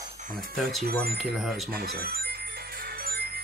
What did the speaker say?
On a 31 kilohertz monitor.